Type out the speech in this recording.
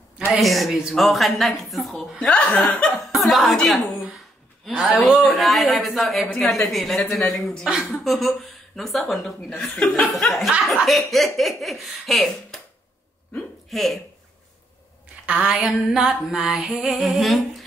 Ai, rebetse. Oh, ga nna ke itse go. Modimo. Ah, oh, Ra betsa e Di ngata dipina tse nang le Modimo. No sa kgone go bina sefela. Hey. Hey. I am not my hair.